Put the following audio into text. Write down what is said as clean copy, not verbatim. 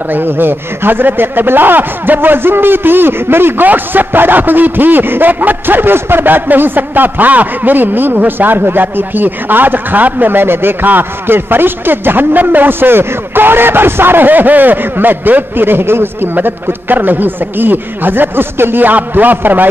रहे हैं। हजरत क़िबला जब वो जिंदी थी, मेरी गोख से पैदा हुई थी, एक मच्छर भी उस पर बैठ नहीं सकता था, मेरी नींद होशियार हो जाती थी। आज ख्वाब में मैंने देखा कि फरिश्ते जहन्नम में उसे कोड़े बरसा रहे हैं, मैं देखती रह गई, उसकी मदद कुछ कर नहीं सकी। हजरत उसके लिए आप दुआ फरमाइए।